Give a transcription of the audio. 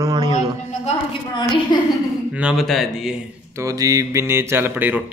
बनवानी हो तो। गाँव की बनानी। ना बता दिए। तो जी बिन्नी चल पड़ी रोटी।